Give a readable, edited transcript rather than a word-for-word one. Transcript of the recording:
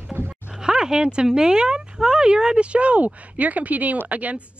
Hi, handsome man. Oh, you're at a show. You're competing against